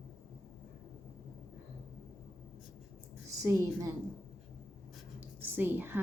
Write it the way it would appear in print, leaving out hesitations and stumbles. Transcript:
41 45.